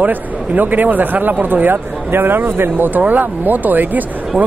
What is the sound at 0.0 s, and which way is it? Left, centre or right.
Speech, right.